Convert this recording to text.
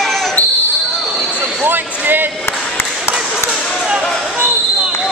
Need some points, kid.